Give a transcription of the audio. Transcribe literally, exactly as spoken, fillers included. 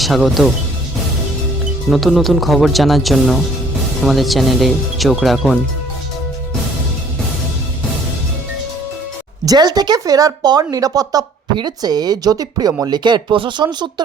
স্বাগত। নতুন নতুন খবর জানার জন্য আমাদের চ্যানেলে চোখ রাখুন। জেল থেকে ফেরার পর নিরাপত্তা ফিরেছে জ্যোতিপ্রিয় মল্লিকের। প্রশাসন সূত্রে।